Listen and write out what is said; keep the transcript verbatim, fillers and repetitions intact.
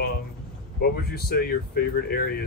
Um, what would you say your favorite area